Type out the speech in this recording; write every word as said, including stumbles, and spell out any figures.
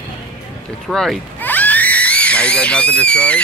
It's right. Now you got nothing to say?